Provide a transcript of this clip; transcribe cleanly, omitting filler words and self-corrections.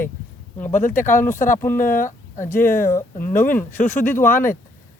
बदलत्या काळानुसार आपण जे नवीन सुशोधित वाहन आहेत.